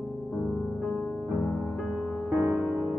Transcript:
(no speech)